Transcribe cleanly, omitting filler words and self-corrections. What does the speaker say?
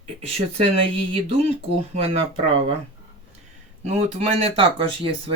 Що це, на її думку, вона права. Ну, от в мене також є своя.